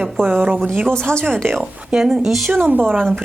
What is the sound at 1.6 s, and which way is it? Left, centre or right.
Speech, centre.